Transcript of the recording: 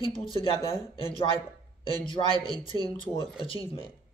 People together and drive a team towards achievement.